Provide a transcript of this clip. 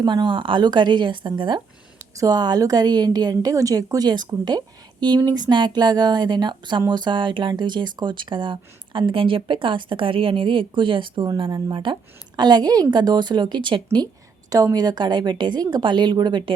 మనం ఆలూ కర్రీ చేస్తాం కదా, సో ఆ ఆలూ కర్రీ ఏంటి అంటే కొంచెం ఎక్కువ చేసుకుంటే ఈవినింగ్ స్నాక్ లాగా ఏదైనా సమోసా ఇట్లాంటివి చేసుకోవచ్చు కదా, అందుకని చెప్పి కాస్త కర్రీ అనేది ఎక్కువ చేస్తూ ఉన్నాను అనమాట. అలాగే ఇంకా దోశలోకి చట్నీ స్టవ్ మీద కడాయి పెట్టేసి ఇంకా పల్లీలు కూడా.